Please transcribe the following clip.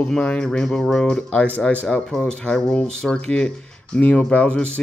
Mine, Rainbow Road, Ice Ice Outpost, Hyrule Circuit, Neo Bowser.